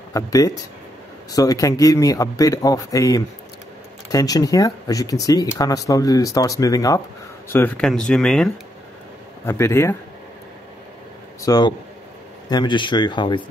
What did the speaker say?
a bit, so it can give me a bit of a tension here. As you can see, it kind of slowly starts moving up. So if you can zoom in a bit here, so let me just show you how it